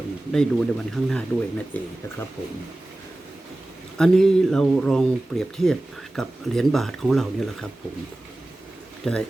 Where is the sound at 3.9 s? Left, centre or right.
Centre.